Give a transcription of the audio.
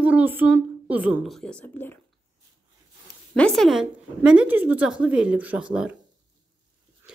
Vurulsun uzunluq yaza bilərəm. Məsələn, mənə düzbucaqlı verilib uşaqlar.